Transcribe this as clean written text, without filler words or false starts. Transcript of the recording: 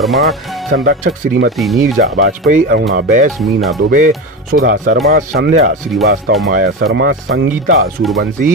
शर्मा, संरक्षक श्रीमती नीरजा वाजपेयी, अरुणा बैस, मीना दुबे, सुधा शर्मा, संध्या श्रीवास्तव, माया शर्मा, संगीता सूर्यवंशी।